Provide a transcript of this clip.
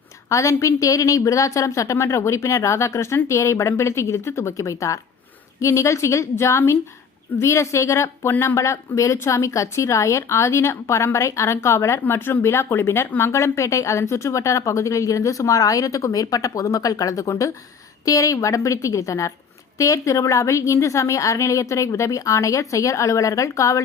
அதன்பின் தேரினை விருதாச்சலம் சட்டமன்ற உறுப்பினர் ராதாகிருஷ்ணன் தேரை வடம்பிடித்து இழுத்து துவக்கி வைத்தார். இந்நிகழ்ச்சியில் ஜாமீன் வீரசேகர பொன்னம்பல வேலுச்சாமி கட்சி ராயர் ஆதீன பரம்பரை அறங்காவலர் மற்றும் விழா குழுவினர், மங்களம்பேட்டை அதன் சுற்றுவட்டார பகுதிகளில் இருந்து சுமார் 1000க்கும் மேற்பட்ட பொதுமக்கள் கலந்து கொண்டு தேரை வடம்பிடித்து இழுத்தனர். தேர் திருவிழாவில் இந்து சமய அறநிலையத்துறை உதவி ஆணையர், செயல் அலுவலர்கள், காவல்.